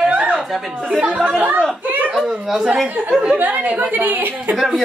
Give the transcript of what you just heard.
Siapin. Siapin makan bro. Aduh, nggak usah deh. Gimana nih gue jadi? Kita udah punya.